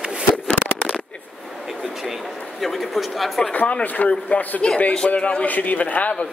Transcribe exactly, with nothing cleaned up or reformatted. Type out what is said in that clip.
If It could change. Yeah, we could push, I'm fine. If Connor's group wants to debate Yeah, push it whether or not we should even have a